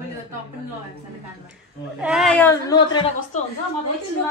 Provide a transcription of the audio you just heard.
ए, यो लोत्रेर कस्तो हुन्छ, म त एकछिनमा।